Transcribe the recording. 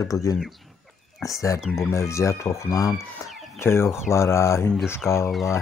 Bugün istərdim bu mövzuya toxunam. Toyuqlara, hündüşkalara.